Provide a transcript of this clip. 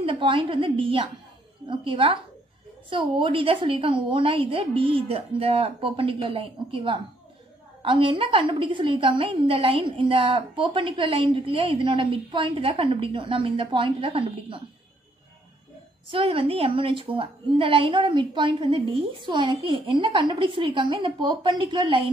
இந்த பாயிண்ட் வந்து டியா, ஓகேவா? ஸோ ஓடி தான் சொல்லியிருக்காங்க. ஓனா இது, டி இது, இந்த பர்பண்டிகுலர் லைன், ஓகேவா? அவங்க என்ன கண்டுபிடிக்க சொல்லியிருக்காங்கன்னா, இந்த லைன், இந்த பர்பண்டிகுலர் லைன் இருக்கு இல்லையா, இதனோட மிட் பாயிண்ட் தான் கண்டுபிடிக்கணும். நம்ம இந்த பாயிண்ட் தான் கண்டுபிடிக்கணும். ஸோ இது வந்து எம்னு வச்சுக்கோங்க. இந்த லைனோட மிட் பாயிண்ட் வந்து டி. ஸோ எனக்கு என்ன கண்டுபிடிக்க சொல்லியிருக்காங்கன்னா, இந்த பர்பண்டிகுலர் லைன்.